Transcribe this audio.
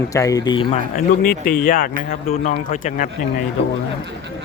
ใจดีมากไอ้ลูกนี้ตียากนะครับ ดูน้องเขาจะงัดยังไงดูนะ